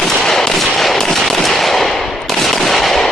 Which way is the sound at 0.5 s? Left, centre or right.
Centre.